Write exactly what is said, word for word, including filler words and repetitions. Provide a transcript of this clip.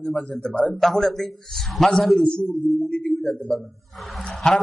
জানতে পারেন, তাহলে আপনি মাযহাবের উসুল মূলনীতিগুলো জানতে পারবেন। হানাফি।